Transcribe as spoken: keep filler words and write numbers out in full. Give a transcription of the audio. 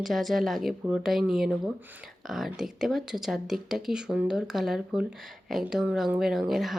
যা যা লাগে পুরোটাই নিয়ে নেবো। আর দেখতে পাচ্ছ চারদিকটা কি সুন্দর কালারফুল, একদম রং বেরঙের।